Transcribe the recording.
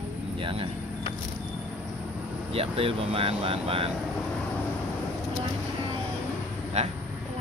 អញ្ចឹងហ៎រយៈពេលប្រហែលបាន កន្លះខែ។ ហ៎?